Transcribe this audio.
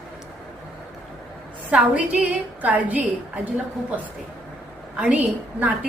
सावळीची काळजी आजीला खूप असते आणि नाती.